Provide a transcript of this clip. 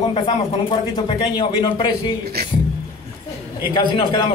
Empezamos con un cuartito pequeño, vino el presi y casi nos quedamos.